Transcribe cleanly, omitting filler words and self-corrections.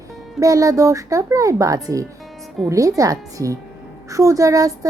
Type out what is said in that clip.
বেলা 10টা প্রায় বাজে, স্কুলে যাচ্ছি। সোজা রাস্তা।